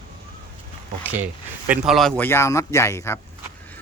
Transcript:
โอเค เป็นเพลาลอยหัวยาวน็อตใหญ่ครับ